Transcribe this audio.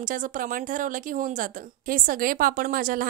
चमच्याचं प्रमाण ठरवलं की होऊन जातं. हे सगळे पापड माझ्या लहान.